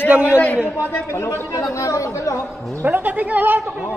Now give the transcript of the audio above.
Lang yun. Palupot na lang natin. Balong dating na lang.